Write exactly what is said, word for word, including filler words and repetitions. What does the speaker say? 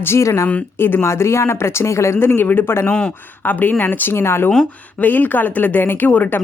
அஜீரணம் இது மாதிரியான பிரச்சனைகளிலிருந்து நீங்கள் விடுபடணும் அப்படின்னு நினச்சிங்கனாலும் வெயில் காலத்தில் தினைக்கும் ஒரு டம்ளர்.